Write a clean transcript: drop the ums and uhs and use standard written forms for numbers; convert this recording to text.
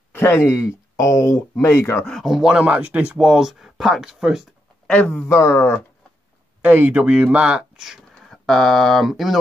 Kenny Omega. And what a match this was. Pac's first ever AEW match. Even though